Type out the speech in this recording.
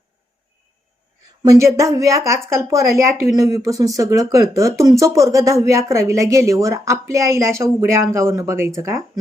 म्हणजे दहावी आजकाल पोराला आठवी नववीपासून सगळं कळतं. तुमचं पोरगं दहावी 11वीला गेल्यावर आपल्या आईला अशा उघड्या अंगावरनं बघायचं का?